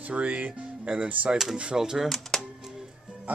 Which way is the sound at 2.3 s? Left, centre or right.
Centre.